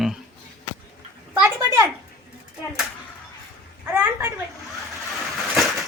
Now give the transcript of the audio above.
पाटी पाटी आण. अरे आण पाटी पाटी.